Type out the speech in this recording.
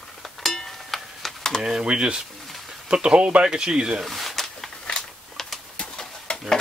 And we just put the whole bag of cheese in. There.